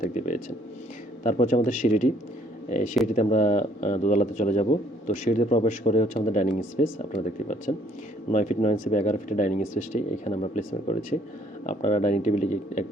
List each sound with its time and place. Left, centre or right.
0.0 s speech: left